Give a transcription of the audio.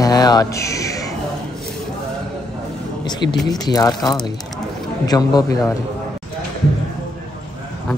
है आज। इसकी डील थी यार, कहाँ गई? जंबो पिज़्ज़ा वाली।